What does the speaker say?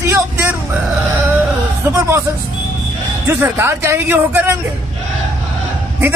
Of their super bosses. जो सरकार चाहेगी वो करेंगे। नहीं।